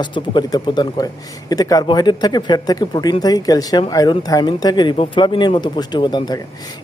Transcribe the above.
স্বাস্থ্য উপকারিতা প্রদান করে। এতে কার্বোহাইড্রেট থাকে, ফ্যাট থাকে, প্রোটিন থাকে, calcium, iron, thymine থাকে, রিবোফ্লাভিনের মতো পুষ্টি উপাদান থাকে।